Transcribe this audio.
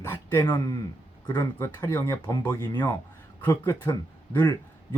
낫대는 그런 그 타령의 범벅이며 그 끝은 늘.